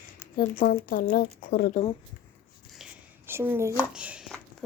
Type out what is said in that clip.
Ve bantlarla korudum. Şimdilik.